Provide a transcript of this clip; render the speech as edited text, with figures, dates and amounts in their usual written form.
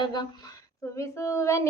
సువి సువని.